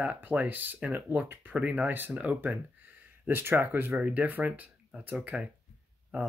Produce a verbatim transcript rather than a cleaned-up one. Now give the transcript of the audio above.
That place, and it looked pretty nice and open. This track was very different. That's okay.